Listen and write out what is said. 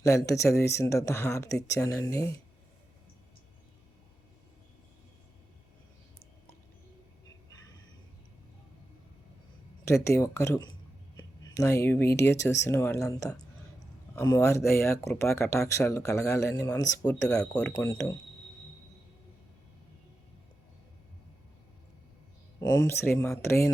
లలిత చదివేసిన తర్వాత హారతి ఇచ్చానండి. ప్రతి ఒక్కరూ నా ఈ వీడియో చూసిన వాళ్ళంతా అమ్మవారి దయ కృపా కటాక్షాలు కలగాలని మనస్ఫూర్తిగా కోరుకుంటూ ఓం శ్రీ మాత్రే.